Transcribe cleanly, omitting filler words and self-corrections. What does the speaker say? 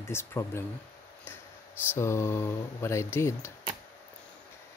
This problem. So what I did